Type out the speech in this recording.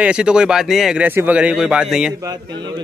ऐसी तो कोई बात नहीं है, एग्रेसिव वगैरह की कोई बात नहीं है। बात नहीं है।